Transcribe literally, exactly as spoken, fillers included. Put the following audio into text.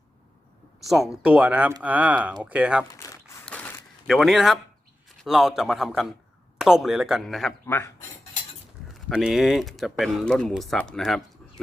สองตัวนะครับ อ่า โอเคครับ เดี๋ยววันนี้นะครับ เราจะมาทำกันต้มเลยแล้วกันนะครับ มา อันนี้จะเป็นร่นหมูสับนะครับ